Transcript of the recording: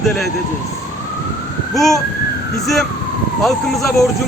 Mücadele edeceğiz. Bu bizim halkımıza borcumuz.